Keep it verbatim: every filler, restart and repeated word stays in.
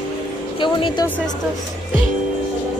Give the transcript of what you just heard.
Qué bonitos estos.